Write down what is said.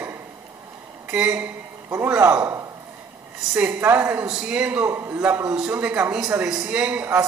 Que, por un lado, se está reduciendo la producción de camisa de 100 a